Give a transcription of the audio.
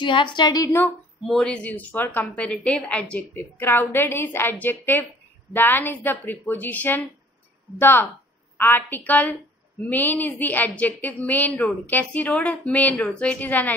You have studied, no? More is used for comparative adjective. Crowded is adjective. Than is the preposition. The article. Main is the adjective. Main road. Kaisi road? Main road. So it is an